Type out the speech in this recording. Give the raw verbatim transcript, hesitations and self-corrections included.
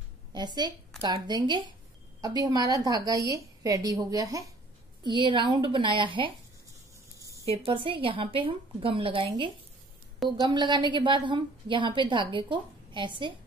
ऐसे काट देंगे। अभी हमारा धागा ये रेडी हो गया है। ये राउंड बनाया है पेपर से, यहाँ पे हम गम लगाएंगे। तो गम लगाने के बाद हम यहाँ पे धागे को ऐसे।